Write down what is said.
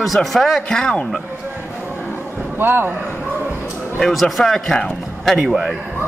Was a fair count. Wow. It was a fair count. Anyway.